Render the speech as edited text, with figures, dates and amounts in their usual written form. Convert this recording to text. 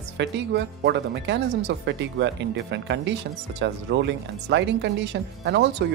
Fatigue wear, what are the mechanisms of fatigue wear in different conditions such as rolling and sliding condition, and also you